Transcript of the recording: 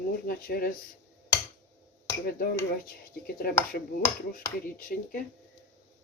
Можна через видавлювати, тільки треба, щоб було трошки рідшеньке.